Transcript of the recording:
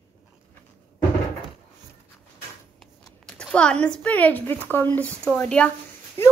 Tfal, nispera għoġbitkom l-istorja.